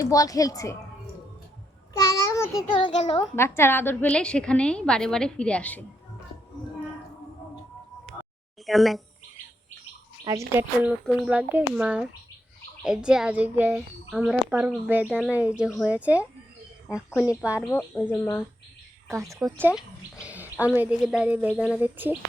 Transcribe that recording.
বল খেলছে। কারার মধ্যে চলে গেল। বাচ্চার আদর পেলে সেখানেই বারে বারে ফিরে আসে। আজকে একটা নতুন ব্লগে মা এই যে আজকে আমরা পারবো বেদানা, এই যে হয়েছে এক্ষুনি পারবো। ওই যে মা কাজ করছে, আমি এদিকে দাঁড়িয়ে বেদানা দেখছি।